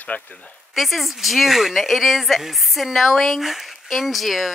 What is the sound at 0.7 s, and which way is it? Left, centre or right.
Speech, centre.